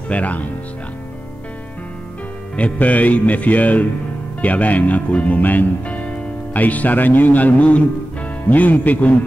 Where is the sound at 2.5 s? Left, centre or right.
Left.